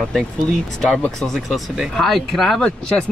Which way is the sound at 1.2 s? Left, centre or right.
Centre.